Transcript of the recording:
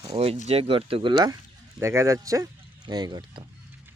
ওই যে গর্তগুলা দেখা যাচ্ছে, এই গর্ত।